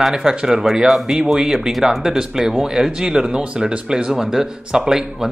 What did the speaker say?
manufacturer வழியா BOE அப்படிங்கிற அந்த டிஸ்பிளேவும் LG இருந்தும் சில டிஸ்பிளேஸும் வந்து சப்ளை வந்து